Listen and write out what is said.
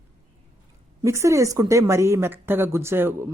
మిక్సీలో వేసుకుంటే మరీ మెత్తగా గుజ్జ.